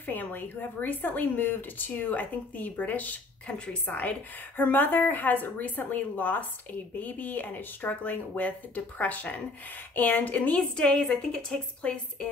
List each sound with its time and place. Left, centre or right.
0.0 s speech: left
3.4 s a woman's voice: left